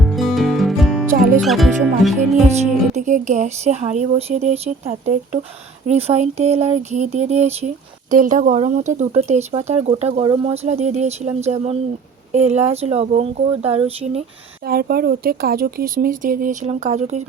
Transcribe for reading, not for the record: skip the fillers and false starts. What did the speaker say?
চালে সব কিছু মাখিয়ে নিয়েছি। এদিকে গ্যাসে হাঁড়ি বসিয়ে দিয়েছি, তাতে একটু রিফাইন তেল আর ঘি দিয়ে দিয়েছি। তেলটা গরম হতে দুটো তেজপাতা আর গোটা গরম মশলা দিয়ে দিয়েছিলাম, যেমন এলাচ, লবঙ্গ, দারুচিনি। তারপর ওতে কাজু কিশমিশ দিয়ে দিয়েছিলাম। কাজু।